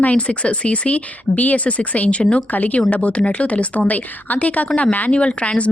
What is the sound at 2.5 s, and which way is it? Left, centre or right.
Speech, left.